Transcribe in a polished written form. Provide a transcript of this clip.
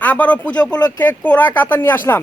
আবারও পুজো উপলক্ষে কোরা কাতান নিয়ে আসলাম।